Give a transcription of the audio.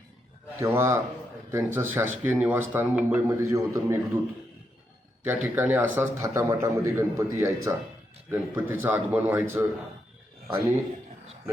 तेव्हा त्यांचं शासकीय निवासस्थान मुंबईमध्ये जे होतं मेघदूत, त्या ठिकाणी असाच थाटामाटामध्ये गणपती यायचा, गणपतीचं आगमन व्हायचं आणि.